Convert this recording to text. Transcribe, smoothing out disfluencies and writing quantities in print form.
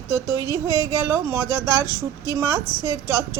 তো তৈরি হয়ে গেল মজাদার শুটকি মাছের।